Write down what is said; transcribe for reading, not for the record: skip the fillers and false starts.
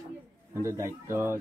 কিন্তু দায়িত্ব।